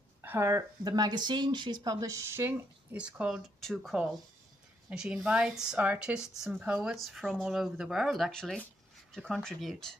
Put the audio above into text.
The magazine she's publishing is called Tukol, and she invites artists and poets from all over the world, actually, to contribute.